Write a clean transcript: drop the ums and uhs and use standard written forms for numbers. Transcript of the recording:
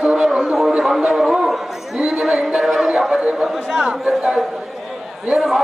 ಒಂದುಗೂಡಿ ಬಂದವರು ಈ ದಿನ ಹಿಂದೆರಡರಿಗೆ ಅಪಜಯ ಹಿಂದೆದ್ದಾಯಿತು. ಏನು?